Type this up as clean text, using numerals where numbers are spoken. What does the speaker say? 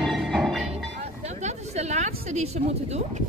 Dat is de laatste die ze moeten doen.